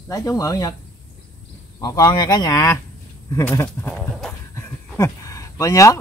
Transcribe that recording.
Lấy chú mượn Nhật. Một con nha cả nhà. Có nhớt.